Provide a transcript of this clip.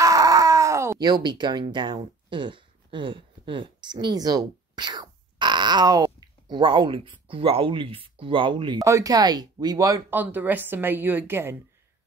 Ow! You'll be going down. Sneasel. Ow! Growlithe, Growlithe, Growlithe. Okay, we won't underestimate you again.